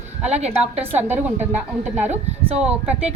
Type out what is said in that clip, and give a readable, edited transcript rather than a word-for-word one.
అలాగే డాక్టర్స్ అందరూ ఉంటున్నారు. సో ప్రత్యేక.